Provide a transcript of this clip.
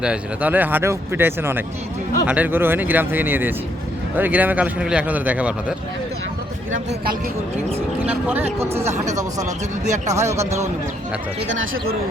হয়েছিল। তাহলে হাটেও পিটাইছেন অনেক। হাটের গরু হয়নি, গ্রাম থেকে নিয়ে দিয়েছি। তাহলে গ্রামের কালেকশনগুলি এক নজরে দেখাবো আপনাদের। আমরা তো গ্রাম থেকে কালকে গরু কিনছি, কেনার পরে এক করছে যে হাটে যাবো চলো, যদি দুই একটা হয় ওখান থেকেও নেবো। আচ্ছা। এখানে এসে গরু।